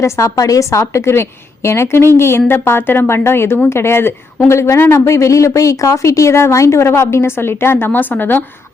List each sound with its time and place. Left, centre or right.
0.0 s speech: left
0.3 s a woman's voice: left